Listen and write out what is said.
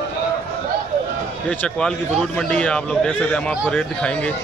ये चकवाल की फ्रूट मंडी है, आप लोग देख सकते हैं। हम आपको रेट दिखाएंगे।